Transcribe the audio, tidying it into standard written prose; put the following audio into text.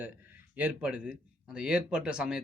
ஏற்படுது. அந்த ஏற்பட்ட சமயத்தில்.